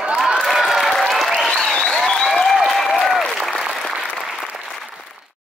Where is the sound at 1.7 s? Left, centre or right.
Left.